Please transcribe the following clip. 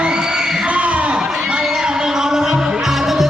ไม่แน่แน่นอนแล้วครับอาจจะเป็น